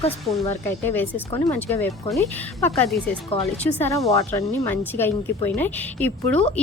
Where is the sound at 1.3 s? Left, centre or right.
Centre.